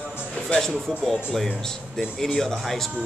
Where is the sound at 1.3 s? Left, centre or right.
Centre.